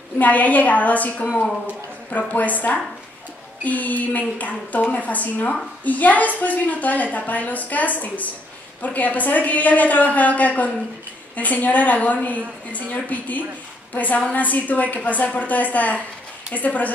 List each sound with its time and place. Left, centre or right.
0.2 s a woman's voice: left
2.1 s a woman's voice: left